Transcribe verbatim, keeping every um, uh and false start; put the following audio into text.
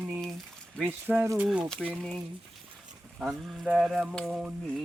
విశ్వరూపిణి అందరము నీ.